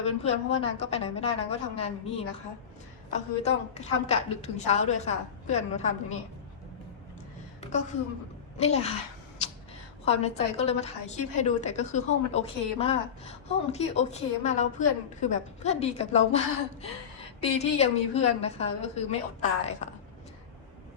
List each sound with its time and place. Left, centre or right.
0.0 s a woman's voice: centre
7.7 s a woman's voice: left
10.1 s a woman's voice: centre
17.4 s a woman's voice: centre